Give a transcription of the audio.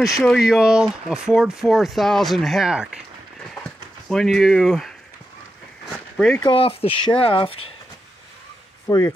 To show you all a Ford 4000 hack. When you break off the shaft for your